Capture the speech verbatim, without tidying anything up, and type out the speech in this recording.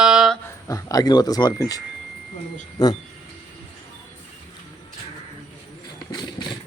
అగ్నిహోత్రం సమర్పించు. ఆ.